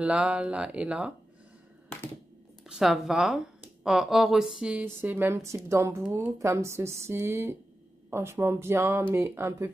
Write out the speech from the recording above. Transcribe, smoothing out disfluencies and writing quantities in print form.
Là, là et là. Ça va. En or aussi, c'est le même type d'embout, comme ceci. Franchement bien, mais un peu.